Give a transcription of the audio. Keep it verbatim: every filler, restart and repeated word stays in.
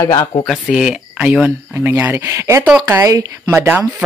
Ako kasi, ayun ang nangyari. Ito kay Madam.